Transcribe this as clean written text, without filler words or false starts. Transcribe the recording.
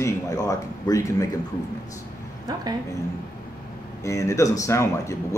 Like, oh, where you can make improvements. Okay. And it doesn't sound like it, but